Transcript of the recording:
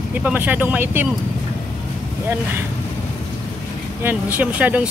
Hindi pa masyadong maitim. Yan. Yan, hindi siya masyadong.